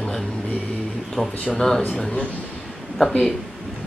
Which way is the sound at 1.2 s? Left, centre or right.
Left.